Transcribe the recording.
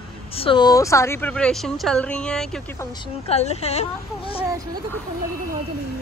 सो सारी प्रिपरेशन चल रही है क्योंकि फंक्शन कल है।